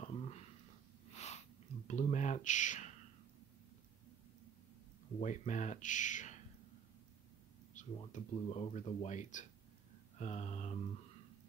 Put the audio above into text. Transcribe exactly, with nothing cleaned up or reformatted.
Um, blue match, white match. So we want the blue over the white. Um,